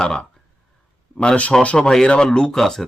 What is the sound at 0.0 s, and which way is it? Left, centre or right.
Speech, left.